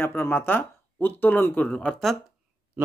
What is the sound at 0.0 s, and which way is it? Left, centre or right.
Speech, left.